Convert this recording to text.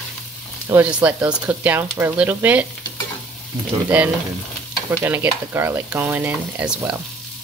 We'll just let those cook down for a little bit. And then we're going to get the garlic going in as well.